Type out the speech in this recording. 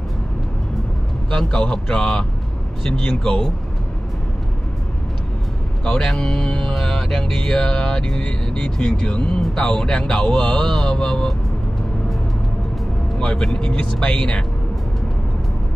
Có cậu học trò sinh viên cũ, cậu đang đi thuyền trưởng tàu đang đậu ở ngoài vịnh English Bay nè.